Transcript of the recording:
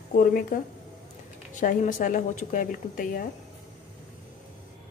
कोरमे का शाही मसाला हो चुका है बिल्कुल तैयार।